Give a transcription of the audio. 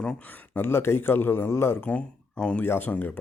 நல்லா கை கால்கள் நல்லா இருக்கும். அவன் வந்து யாசகம் கேட்பான்.